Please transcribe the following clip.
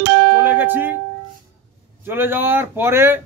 চলে গেছি। চলে যাওয়ার পরে।